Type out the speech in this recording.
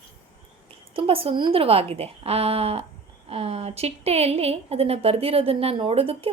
ತುಂಬ ಸುಂದರವಾಗಿದೆ. ಆ ಚಿಟ್ಟೆಯಲ್ಲಿ ಅದನ್ನು ಬರೆದಿರೋದನ್ನು ನೋಡೋದಕ್ಕೆ.